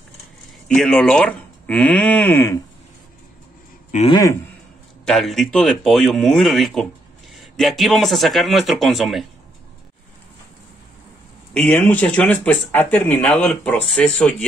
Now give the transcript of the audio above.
Y el olor, caldito de pollo, muy rico. De aquí vamos a sacar nuestro consomé. Bien, muchachones, pues ha terminado el proceso ya.